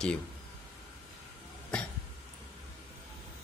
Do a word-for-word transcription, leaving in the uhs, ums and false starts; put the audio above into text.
Chiều.